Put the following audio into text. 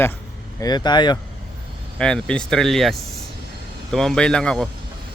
Ayan tayo. Ayan, Pinistrellas. Tumambay lang ako.